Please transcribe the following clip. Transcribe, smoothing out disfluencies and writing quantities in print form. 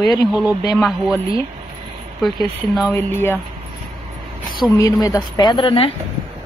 Enrolou bem, amarrou ali, porque senão ele ia sumir no meio das pedras, né?